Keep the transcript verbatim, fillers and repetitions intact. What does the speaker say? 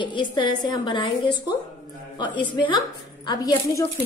इस तरह से हम बनाएंगे इसको। और इसमें हम अब ये अपनी जो।